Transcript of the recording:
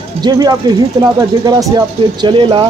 जे भी आपके हित नाता जेकरा से आपके चलेला।